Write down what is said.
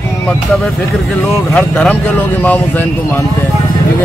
मकतब फ़िक्र के लोग, हर धर्म के लोग इमाम हुसैन को मानते हैं, क्योंकि।